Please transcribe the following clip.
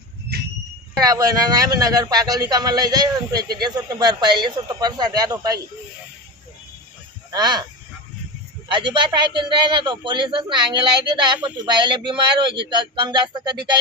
खराब होईना ना, आम्ही नगरपालिकामा लई जायचं पेटी देस होते, भरपाई लेस होतो, प्रसाद या तो पाहिजे. हा, अजिबात ऐकून राही ना तो. पोलीसच ना अंगेला आहे दाखवती बाईले बिमार होई कम जास्त कधी काही.